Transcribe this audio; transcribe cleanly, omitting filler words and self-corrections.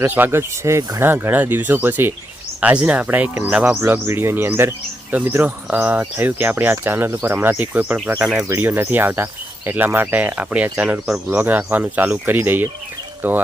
સ્વાગત છે ઘણા ઘણા દિવસો પછી આજના આપણા એક નવા બ્લોગ વિડીયોની અંદર. તો મિત્રો, થયું કે આપણી આ ચેનલ ઉપર હમણાંથી કોઈ પણ પ્રકારના વિડીયો નથી આવતા, એટલા માટે આપણી આ ચેનલ ઉપર બ્લોગ નાખવાનું ચાલુ કરી દઈએ. તો.